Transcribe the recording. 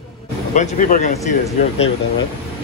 A bunch of people are going to see this. You're okay with that, right?